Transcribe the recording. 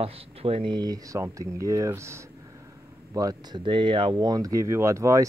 Last 20 something years, but today I won't give you advice.